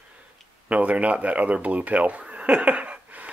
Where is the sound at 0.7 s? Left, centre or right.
Right.